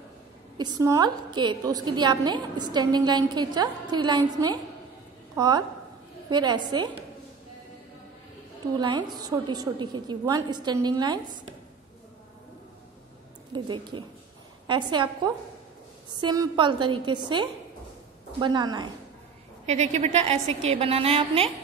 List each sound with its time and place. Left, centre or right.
0.6 s a woman's voice: centre
8.7 s a woman's voice: centre
13.5 s a woman's voice: centre
19.6 s a woman's voice: right